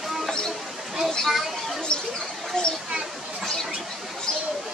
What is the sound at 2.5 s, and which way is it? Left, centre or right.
Speech, centre.